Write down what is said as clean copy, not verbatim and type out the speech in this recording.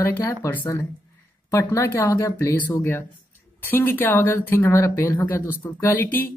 क्या है? पर्सन है। पटना क्या हो गया? प्लेस हो गया। थिंग क्या हो गया? थिंग हमारा पेन हो गया दोस्तों। क्वालिटी।